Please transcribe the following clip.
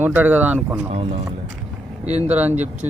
ఉంటాడు కదా అనుకున్నాం. అవునవునులే. ఏందిరా అని చెప్పి.